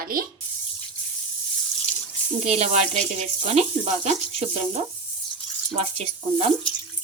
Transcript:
ఇంకా ఇలా వాటర్ అయితే వేసుకొని బాగా శుభ్రంగా వాష్ చేసుకుందాం.